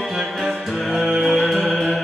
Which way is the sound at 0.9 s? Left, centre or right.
Centre.